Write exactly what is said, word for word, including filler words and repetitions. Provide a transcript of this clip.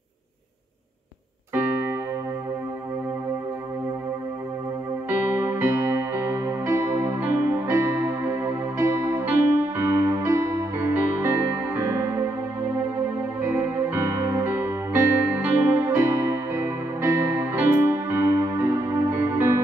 (no speech)